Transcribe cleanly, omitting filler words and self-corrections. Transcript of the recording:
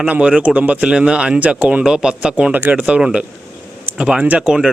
കാരണം ഒരു കുടുംബത്തിൽ നിന്ന് 5 അക്കൗണ്ടോ 10 അക്കൗണ്ടൊക്കെ എടുത്തവരുണ്ട്. അപ്പോൾ 5 അക്കൗണ്ട്.